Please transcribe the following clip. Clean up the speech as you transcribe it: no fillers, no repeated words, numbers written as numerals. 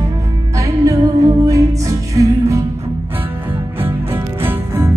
I know it's true.